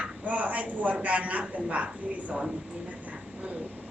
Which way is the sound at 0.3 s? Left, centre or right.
Right.